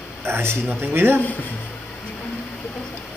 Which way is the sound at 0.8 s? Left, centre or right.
Right.